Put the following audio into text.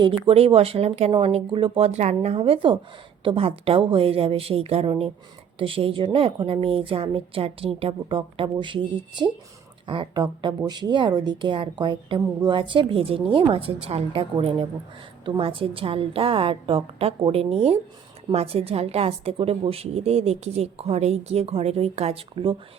দেরি করেই বসালাম, কেন অনেকগুলো পদ রান্না হবে তো তো ভাতটাও হয়ে যাবে সেই কারণে। তো সেই জন্য এখন আমি এই যে আমের চাটনিটা টকটা বসিয়ে দিচ্ছি। আর টকটা বসিয়ে আর ওদিকে আর কয়েকটা মুড়ো আছে ভেজে নিয়ে মাছের ঝালটা করে নেব। তো মাছের ঝালটা আর টকটা করে নিয়ে মাছের ঝালটা আস্তে করে বসিয়ে দিয়ে দেখি যে ঘরে গিয়ে ঘরের ওই কাজগুলো।